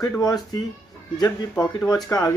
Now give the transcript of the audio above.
Pocket watch थी, जब ये पॉकेट वॉच का।